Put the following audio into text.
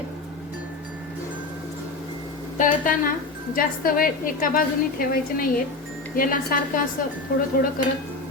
तळताना जास्त वेळ एका बाजूने ठेवायचे नाहीये, याला सारखं असं थोडं थोडं करत.